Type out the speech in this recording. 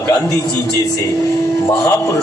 गांधी जी जैसे महापुरुष।